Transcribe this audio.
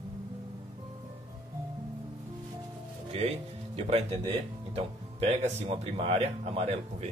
Ok? Deu para entender? Então, pega-se uma primária, amarelo com